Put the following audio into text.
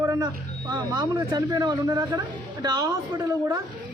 ఎవరన్నా మామూలుగా చనిపోయిన వాళ్ళు ఉన్నారు అక్కడ? అంటే ఆ హాస్పిటల్లో కూడా.